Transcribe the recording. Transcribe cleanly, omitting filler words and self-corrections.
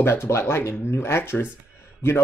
Back to Black Lightning, the new actress, you know.